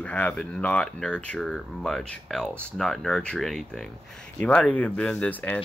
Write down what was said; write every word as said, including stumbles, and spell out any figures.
Have and not nurture much else, not nurture anything. You might have even been this